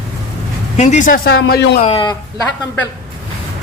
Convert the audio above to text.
Hindi sasama yung lahat ng belt.